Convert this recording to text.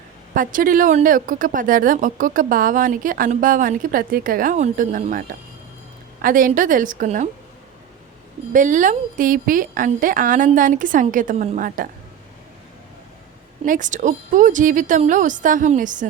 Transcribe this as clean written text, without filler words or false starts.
పచ్చడిలో ఉండే ఒక్కొక్క పదార్థం ఒక్కొక్క భావానికి, అనుభవానికి ప్రతీకగా ఉంటుందన్నమాట. అదేంటో తెలుసుకుందాం. బెల్లం తీపి అంటే ఆనందానికి సంకేతం అన్నమాట. నెక్స్ట్ ఉప్పు జీవితంలో ఉత్సాహం ఇస్తుంది.